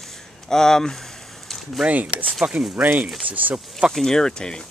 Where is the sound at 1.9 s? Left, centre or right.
Right.